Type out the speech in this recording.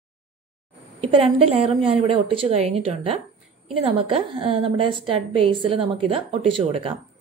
ഇപ്പോൾ രണ്ട് ലെയറും ഞാനിവിടെ ഒട്ടിച്ചു കഴിഞ്ഞിട്ടുണ്ട്. ഇനി നമുക്ക് നമ്മുടെ സ്റ്റഡ് ബേസിൽ നമുക്കിത് ഒട്ടിച്ചു കൊടുക്കാം.